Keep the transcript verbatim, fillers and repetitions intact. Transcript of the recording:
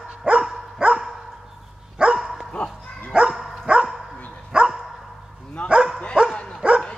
Jó. Ügyes. Na, gyere, Anna.